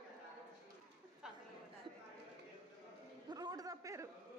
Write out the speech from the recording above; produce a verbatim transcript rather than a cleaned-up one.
Road తప్పారు.